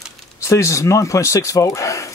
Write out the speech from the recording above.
So these are some 9.6 volt